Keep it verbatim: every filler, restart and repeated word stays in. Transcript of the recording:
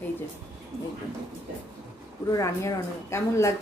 এই যে এই যে পুরো রানী আর অনন্যা কেমন লাগছে?